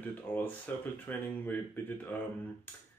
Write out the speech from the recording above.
Did our circle training, we did.